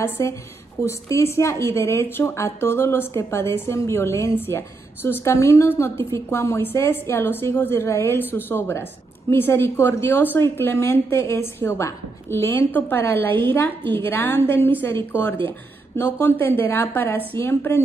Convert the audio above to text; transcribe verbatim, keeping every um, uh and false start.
Hace justicia y derecho a todos los que padecen violencia. Sus caminos notificó a Moisés y a los hijos de Israel sus obras. Misericordioso y clemente es Jehová, lento para la ira y grande en misericordia. No contenderá para siempre.